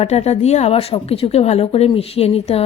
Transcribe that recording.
বাটাটা দিয়ে আবার সব কিছুকে ভালো করে মিশিয়ে নিতে হবে।